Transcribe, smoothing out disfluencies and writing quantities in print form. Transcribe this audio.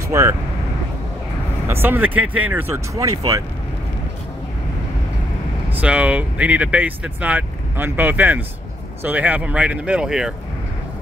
Were. Now some of the containers are 20 foot, so they need a base that's not on both ends. So they have them right in the middle here.